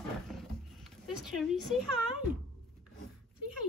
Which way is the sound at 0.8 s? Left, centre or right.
Centre.